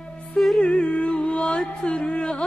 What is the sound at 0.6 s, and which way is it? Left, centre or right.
Music, left.